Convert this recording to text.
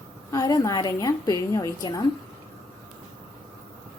അര നാരങ്ങ പിഴിഞ്ഞൊഴിക്കണം.